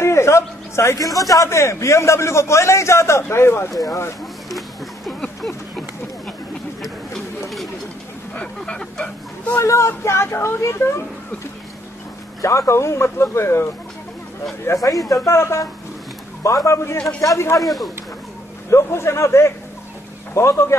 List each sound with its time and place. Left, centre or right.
0.0 s a man's voice: left
3.7 s speech: left
4.5 s a sound: centre
8.4 s a sound: centre
9.6 s speech: left
12.4 s a man's voice: left
14.7 s a man's voice: left
17.6 s speech: centre
18.7 s speech: left